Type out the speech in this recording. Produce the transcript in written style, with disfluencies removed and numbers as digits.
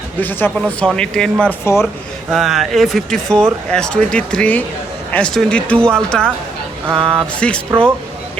256 Sony 10 Mark 4, A54, S23, S22 Ultra, 6 Pro.